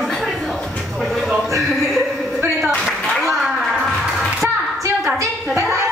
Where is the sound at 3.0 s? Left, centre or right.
Centre.